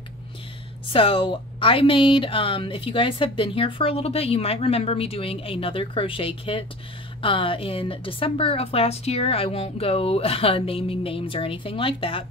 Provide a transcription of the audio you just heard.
So I made, if you guys have been here for a little bit, you might remember me doing another crochet kit in December of last year. I won't go naming names or anything like that.